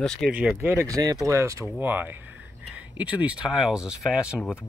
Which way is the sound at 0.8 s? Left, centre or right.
Right.